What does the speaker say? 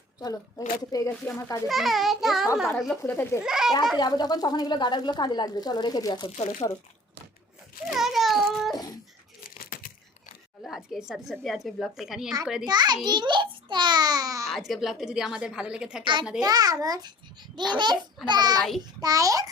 চলো, হয়ে গেছে, পেয়ে গেছি আমার কাজের জিনিস। সব গার্ডারগুলো খুলে ফেলছে। রাতে যাবো যখন, তখন এগুলো গার্ডারগুলো কাজে লাগবে। চলো রেখে দিই এখন, চলো সরো। চলো আজকে এর সাথে সাথে আজকে ব্লগটা এখানেই এন্ড করে দিচ্ছি। আজকে ব্লগটা যদি আমাদের ভালো লেগে থাকে আপনাদের, তাহলে লাইক।